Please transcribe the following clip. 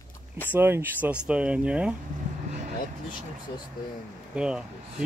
Սա ինչ состояние է։ Отличном состоянии. Да.